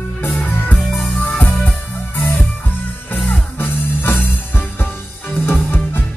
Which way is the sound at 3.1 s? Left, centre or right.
Left.